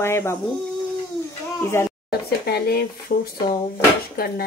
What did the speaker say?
है बाबू। सबसे पहले फ्रूट्स वॉश करना।